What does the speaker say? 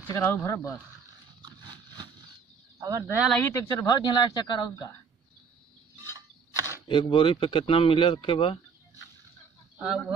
चक्कर और भरब बस। अगर दया लगी तो एक चक्कर भर दिया लास्ट चक्कर और का। एक बोरी पे कितना मिले के बा?